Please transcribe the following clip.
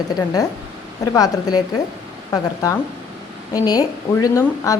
എടുത്തിട്ടുണ്ട്. ഒരു പാത്രത്തിലേക്ക് പകർത്താം. ഇനി ഉഴുന്നും ആ